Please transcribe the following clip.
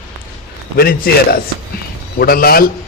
விருச்சிக ராசி. உடலால்